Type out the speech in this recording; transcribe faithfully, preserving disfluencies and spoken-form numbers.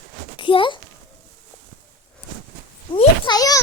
Gel. Nita'yı.